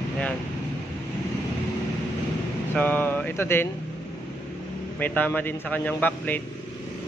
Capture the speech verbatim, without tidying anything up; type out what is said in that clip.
Ayan. So, ito din, may tama din sa kanyang backplate.